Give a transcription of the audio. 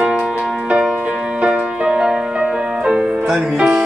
谷美幸。